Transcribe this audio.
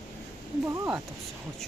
Ну, багато всього.